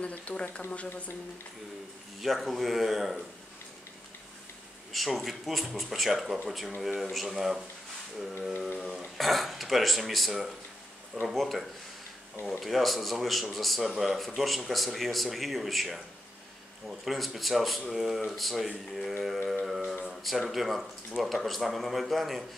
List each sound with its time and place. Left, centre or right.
0.0 s speech: left
2.2 s speech: centre
4.9 s speech: centre
8.9 s speech: centre
17.0 s speech: centre
19.6 s a sound: centre
20.2 s speech: centre